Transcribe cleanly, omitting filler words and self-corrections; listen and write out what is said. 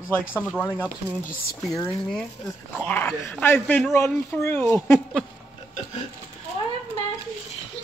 It's like someone running up to me and just spearing me. Just, I've been run through. Oh, I have mac and cheese.